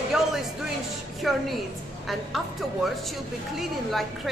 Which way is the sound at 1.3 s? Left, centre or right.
Centre.